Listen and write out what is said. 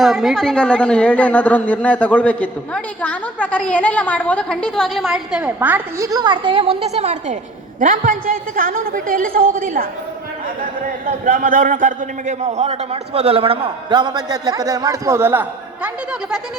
Meeting ಅಲ್ಲಿ ಅದನ್ನು ಹೇಳಿ ಏನಾದ್ರೂ ಒಂದು ನಿರ್ಣಯ ತಗೊಳ್ಬೇಕಿತ್ತು. ನೋಡಿ, ಕಾನೂನು ಪ್ರಕಾರ ಏನೆಲ್ಲ ಮಾಡ್ಬೋದು ಖಂಡಿತವಾಗ್ಲೂ ಮಾಡ್ತೇವೆ, ಈಗಲೂ ಮಾಡ್ತೇವೆ, ಮುಂದೆ ಸಹ ಮಾಡ್ತೇವೆ. ಗ್ರಾಮ ಪಂಚಾಯತ್ ಕಾನೂನು ಬಿಟ್ಟು ಎಲ್ಲಿ ಸಹ ಹೋಗುದಿಲ್ಲ. ಹಾಗಾದ್ರೆ ಎಲ್ಲ ಗ್ರಾಮದವ್ರನ್ನ ಕರೆದು ನಿಮಗೆ ಹೋರಾಟ ಮಾಡಿಸ್ಬೋದಲ್ಲ ಮೇಡಮ್? ಗ್ರಾಮ ಪಂಚಾಯತ್ ಲೆಕ್ಕದಲ್ಲಿ ಮಾಡಿಸ್ಬೋದಲ್ಲ? ಖಂಡಿತವಾಗ್ಲೂ. ಪ್ರತಿನಿತ್ಯ.